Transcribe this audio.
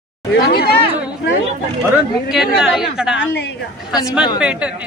ముఖ్యంగా ఇక్కడ హస్మత్పేట.